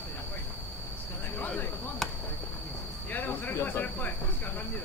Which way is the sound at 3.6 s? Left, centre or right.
Left.